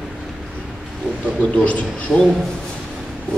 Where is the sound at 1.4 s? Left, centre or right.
Left.